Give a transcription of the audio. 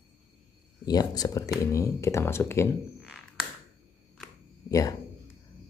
Ya, seperti ini kita masukin. Ya.